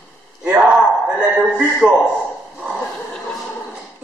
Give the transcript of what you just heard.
Ja, byle był bigos.